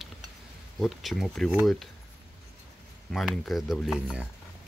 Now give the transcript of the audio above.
Вот к чему приводит маленькое давление.